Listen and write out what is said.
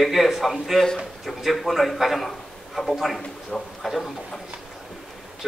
세계 3대 경제권의 가장 한복판에 있는 거죠. 가장 한복판에 있습니다.